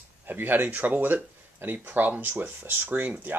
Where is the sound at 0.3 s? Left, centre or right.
Right.